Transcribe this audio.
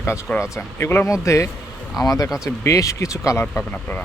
কাজ করা আছে। এগুলোর মধ্যে আমাদের কাছে বেশ কিছু কালার পাবেন আপনারা।